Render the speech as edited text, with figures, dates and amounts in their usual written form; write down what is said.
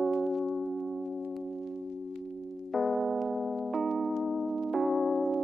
(no speech)